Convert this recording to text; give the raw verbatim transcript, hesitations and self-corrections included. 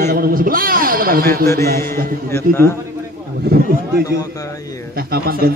Nomor sebelas, nomor tujuh belas, sudah tujuh tujuh, nomor tujuh. Entah kapan.